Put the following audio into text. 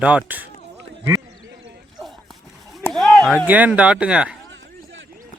Dot again டாட்டுங்க.